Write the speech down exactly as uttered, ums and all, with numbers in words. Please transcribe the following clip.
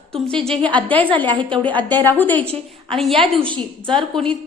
तुमचे जे हे अध्याय झाले आहेत तेवढे अध्याय राहू द्यायचे आणि या दिवशी जर कोणी.